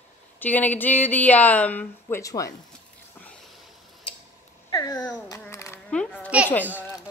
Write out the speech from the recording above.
Do you going to do the, which one? Which one?